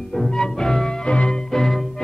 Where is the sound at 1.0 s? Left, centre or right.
Left.